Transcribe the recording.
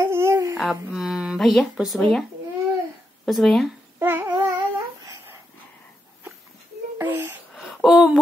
अब भैया, पुसु भैया, पुसु भैया। ओ।